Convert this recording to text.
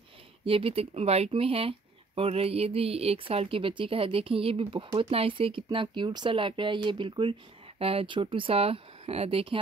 ये भी वाइट में है और ये भी 1 साल की बच्ची का है। देखें ये भी बहुत नाइस है, कितना क्यूट सा लग रहा है ये, बिल्कुल छोटू सा। देखें।